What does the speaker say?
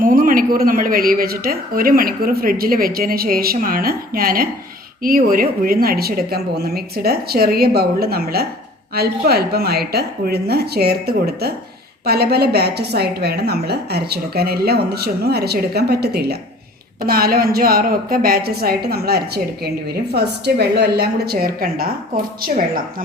3 മണിക്കൂർ നമ്മൾ വെളിയിൽ വെച്ചിട്ട് 1 മണിക്കൂർ ഫ്രിഡ്ജിൽ വെച്ചതിന് ശേഷമാണ് ഞാൻ ഈ ഒരു ഉഴുന്ന് അടിച്ചെടുക്കാൻ പോകുന്നത്. മിക്സ്ഡ് ചെറിയ ബൗളിൽ നമ്മൾ അല്പം അല്പമായിട്ട് ഉഴുന്ന് ചേർത്ത് കൊടുത്ത് പല പല ബാച്ചസ് ആയിട്ട് വേണം നമ്മൾ അരച്ചെടുക്കാൻ. എല്ലാം ഒന്നിച്ചൊന്നും അരച്ചെടുക്കാൻ പറ്റത്തില്ല. അപ്പോൾ 4 5 6 ഒക്കെ ബാച്ചസ് ആയിട്ട് നമ്മൾ അരച്ചെടുക്കേണ്ടി വരും. ഫസ്റ്റ് വെള്ളം എല്ലാം കൂടി ചേർക്കണ്ട, കുറച്ച് വെള്ളം.